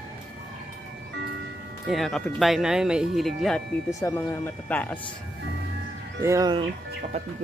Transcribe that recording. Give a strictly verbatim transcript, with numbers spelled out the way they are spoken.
Yeah, kapitbahay namin, may hilig lahat dito sa mga matataas. Yung kapatid ko.